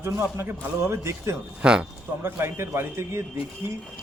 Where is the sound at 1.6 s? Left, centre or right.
Centre.